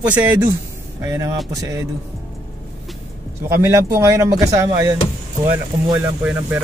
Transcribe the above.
Po si Edu. Ayan na nga po si Edu. So kami lang po ngayon ang magkasama. Ayan, kumuha lang po yun ng pera.